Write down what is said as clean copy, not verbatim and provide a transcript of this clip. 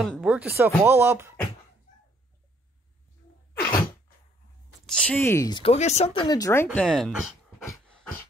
Worked yourself all up. Jeez, go get something to drink then.